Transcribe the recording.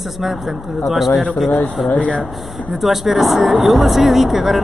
Esta semana, portanto, ainda estou à espera o que é que... Parabéns. Obrigado. Ainda estou à espera se... Eu lancei a dica, agora.